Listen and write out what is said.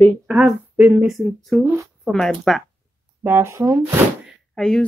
I have been missing two for my bathroom. I use